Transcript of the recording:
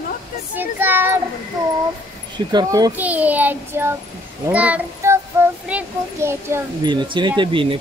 Și cartofi. Și cartofi? Cu ketchup. Cartofi frit cu ketchup. Bine, ține-te bine.